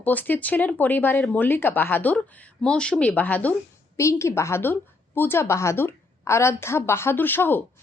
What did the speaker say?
উপস্থিত ছিলেন পরিবারের মল্লিকা বাহাদুর, মৌসুমী বাহাদুর, পিঙ্কি বাহাদুর, পূজা বাহাদুর, আরাধ্যা বাহাদুর সহ।